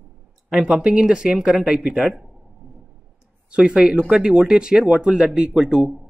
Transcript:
I am pumping in the same current IPTAD. So if I look at the voltage here, what will that be equal to?